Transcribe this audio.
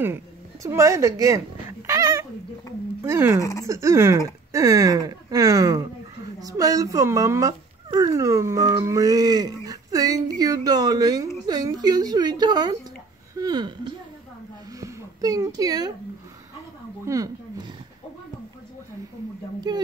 Smile again. Smile for mama. No, mommy. Thank you, darling. Thank you, sweetheart. Thank you.